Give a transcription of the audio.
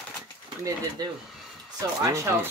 What did it do? So I shall.